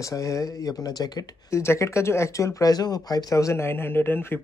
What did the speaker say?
ऐसा है ये अपना जैकेट। जैकेट का जो एक्चुअल प्राइस है वो 5950।